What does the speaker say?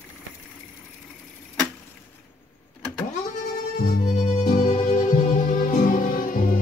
(no speech)